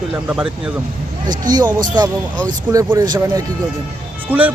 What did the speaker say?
আমরা বাড়িতে নিয়ে যাবো। কি অবস্থা স্কুলের পরিষেবা নিয়ে কি করবেন? স্কুলের।